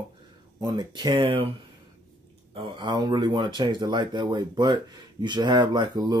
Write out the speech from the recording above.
On the cam, I don't really want to change the light that way, but you should have like a little.